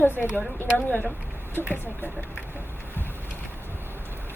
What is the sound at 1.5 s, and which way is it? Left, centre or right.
Speech, left.